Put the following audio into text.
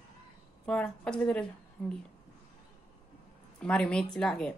Guarda, fate vedere. Mario, mettila che.